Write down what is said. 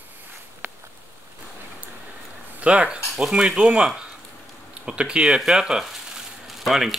Так, вот мы и дома. Вот такие опята. Маленькие.